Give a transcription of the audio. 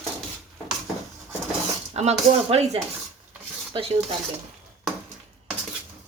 આમાં ગોળ ભળી જાય પછી ઉતારી દેવું.